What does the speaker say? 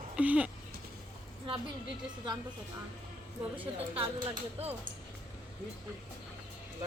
রাব্বির details জানতেছে না, ভবিষ্যতে কাজে লাগবে তো।